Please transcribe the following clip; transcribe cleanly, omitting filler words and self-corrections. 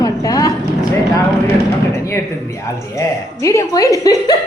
மாட்டேன். சரி, நான் வீடியோ எடுக்க மாட்டேன், நீ எடுத்துக்கிறியா ஆல்ரெடி? வீடியோ போயிட்டு.